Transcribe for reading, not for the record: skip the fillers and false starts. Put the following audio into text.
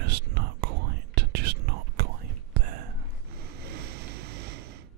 Just not quite there.